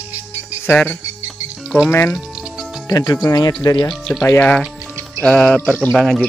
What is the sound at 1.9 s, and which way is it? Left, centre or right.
Speech, left.